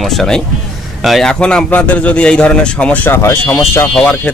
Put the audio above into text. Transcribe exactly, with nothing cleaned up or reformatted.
সমস্যা নেই। এখন আপনাদের যদি এই ধরনের সমস্যা হয়, সমস্যা হওয়ার ক্ষেত্রে।